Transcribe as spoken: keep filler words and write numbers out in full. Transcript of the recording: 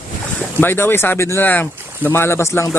By the way, sabi nila, lumalabas lang daw.